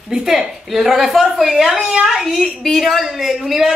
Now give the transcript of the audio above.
¿Viste? El Roquefort fue idea mía y vino el universo.